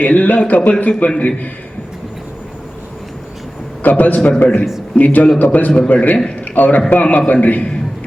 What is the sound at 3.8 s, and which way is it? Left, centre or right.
A man's voice, left.